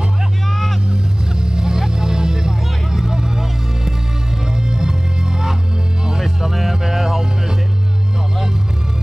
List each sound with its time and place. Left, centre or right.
0.5 s vehicle: centre
1.4 s music: centre